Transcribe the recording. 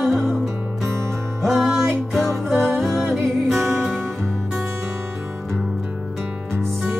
I come running.